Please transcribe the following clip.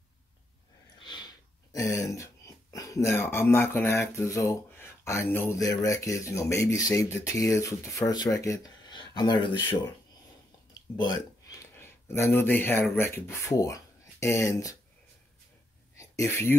And now, I'm not going to act as though I know their records. You know, maybe Save the Tears was the first record. I'm not really sure. But I know they had a record before. And if you